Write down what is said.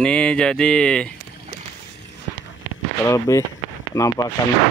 Ini jadi kurang lebih penampakan.